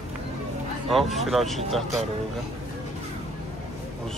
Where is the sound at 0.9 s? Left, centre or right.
Centre.